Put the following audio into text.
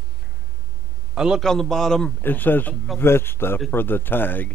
I look on the bottom, it says Vista for the tag.